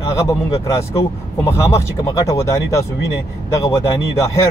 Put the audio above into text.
هغه به مونږ کراس کوو. خو مخامخ چې کومه غټه وداني تاسو وینئ، دغه وداني د.